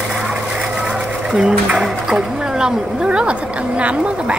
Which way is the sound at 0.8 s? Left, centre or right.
Centre.